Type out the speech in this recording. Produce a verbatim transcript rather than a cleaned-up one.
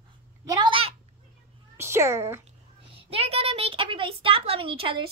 Get all that? Sure. They're gonna make everybody stop loving each other.